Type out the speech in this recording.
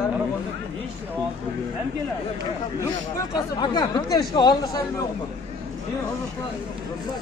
Aka, bitta ishga aralashaymi yo'qmi?